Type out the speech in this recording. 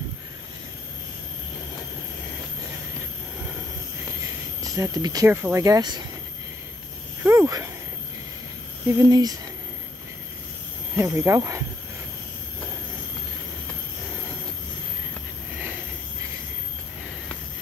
Just have to be careful, I guess. Whew. Even these. There we go.